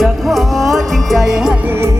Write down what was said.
จะขอจริงใจให้